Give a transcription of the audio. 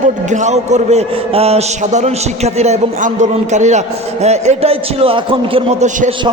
ঘেরাও করবে সাধারণ শিক্ষার্থীরা এবং আন্দোলনকারীরা। এটাই ছিল এখনকার মতো শেষ।